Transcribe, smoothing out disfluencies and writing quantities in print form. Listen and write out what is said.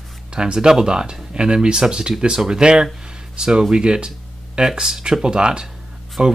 times the double dot. And then we substitute this over there, so we get x triple dot over